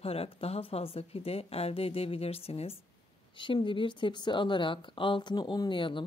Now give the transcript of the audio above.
Yaparak daha fazla pide elde edebilirsiniz. Şimdi bir tepsi alarak altını unlayalım.